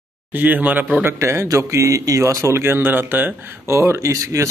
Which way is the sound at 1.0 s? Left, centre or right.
Right.